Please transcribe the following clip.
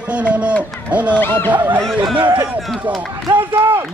Final no ɛna aba na yie Nata Bisa.